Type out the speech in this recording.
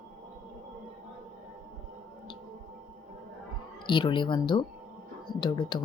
ಈರುಳ್ಳಿ ಒಂದು ದೊಡ್ಡ.